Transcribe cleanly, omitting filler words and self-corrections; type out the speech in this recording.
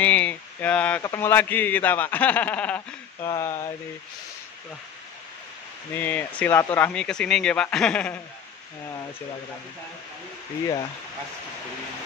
Nih, ya ketemu lagi kita, Pak. Wah, ini. Wah. Ini silaturahmi ke sini nggih, Pak. Nah, silaturahmi. Iya.